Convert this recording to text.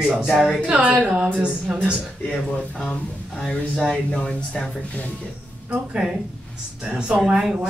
Directly. No, I know. I'm just. Yeah, but I reside now in Stamford, Connecticut. Okay. Stamford. So why?